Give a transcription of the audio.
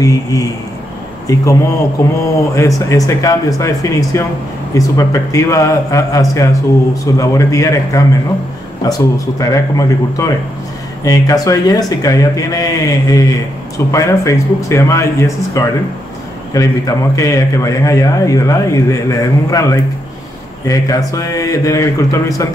Y cómo ese cambio, esa definición y su perspectiva hacia sus labores diarias cambian, ¿no? A sus tareas como agricultores. En el caso de Jessica, ella tiene su página en Facebook, se llama Jessie's Garden, que le invitamos a que vayan allá y, ¿verdad?, y le den un gran like. En el caso del agricultor Luis.